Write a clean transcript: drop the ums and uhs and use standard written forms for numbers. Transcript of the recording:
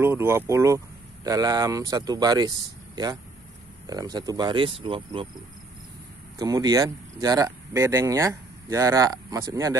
20 dalam satu baris ya. Dalam satu baris 20 20. Kemudian jarak bedengnya, jarak maksudnya